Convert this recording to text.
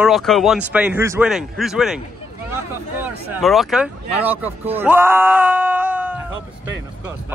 Morocco 1, Spain. Who's winning? Who's winning? Morocco, of course. Morocco? Yeah. Morocco, of course. Whoa! I hope Spain, of course.